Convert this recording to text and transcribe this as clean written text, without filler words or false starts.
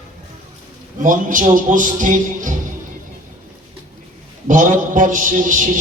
মঞ্চে উপস্থিত ভারতবর্ষের শীর্ষ।